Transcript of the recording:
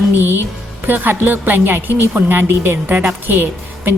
นี้ เพื่อคัดเลือกแปลงใหญ่ที่มีผลงานดีเด่นระดับเขต เป็น